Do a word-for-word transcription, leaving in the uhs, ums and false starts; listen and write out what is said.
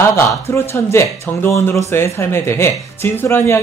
나아가 트롯 천재 정동원으로서의 삶에 대해 진솔한 이야기.